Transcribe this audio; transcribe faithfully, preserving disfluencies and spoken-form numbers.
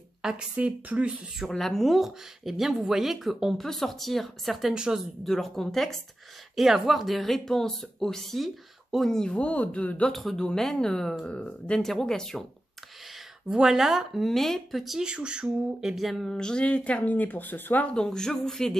Axé plus sur l'amour, eh bien vous voyez qu'on peut sortir certaines choses de leur contexte et avoir des réponses aussi au niveau de d'autres domaines euh, d'interrogation. Voilà mes petits chouchous. Eh bien, j'ai terminé pour ce soir, donc je vous fais des